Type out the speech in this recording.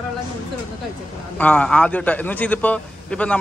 ആദ്യമായിട്ട് എന്ന് വെച്ചാൽ ഇതിപ്പോ ഇപ്പൊ.